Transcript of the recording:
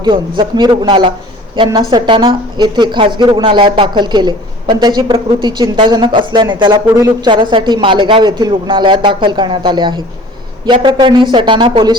घेऊन जखमी रुग्णाला यांना सटाणा येथे खासगी रुग्णालयात दाखल केले, पण त्याची प्रकृती चिंताजनक असल्याने त्याला पुढील उपचारासाठी मालेगाव येथील रुग्णालयात दाखल करण्यात आले आहे. या प्रकरणी सटाणा पोलीस.